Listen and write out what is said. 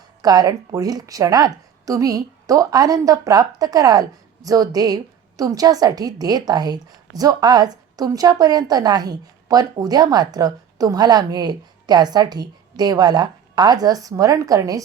कारण पुढील क्षणात तुम्ही तो आनंद प्राप्त कराल जो देव तुमच्यासाठी देत आहेत, जो आज तुमच्यापर्यंत नाही पण उद्या मात्र तुम्हाला मिळेल. त्यासाठी देवाला आजच स्मरण करणे.